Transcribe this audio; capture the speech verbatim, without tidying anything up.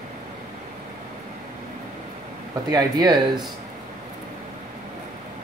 But the idea is